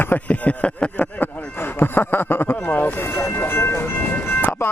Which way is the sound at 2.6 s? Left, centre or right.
Left.